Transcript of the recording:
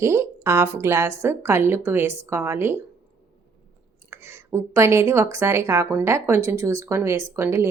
Half glass కల్లుప్పు వేసుకోవాలి. ఉప్పు అనేది ఒకసారి కాకుండా కొంచెం చూసుకొని వేసుకోండి.